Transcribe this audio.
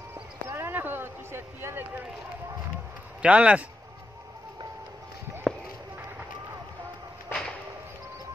चलो ना हो, तू सेल्फी ले। चल ना।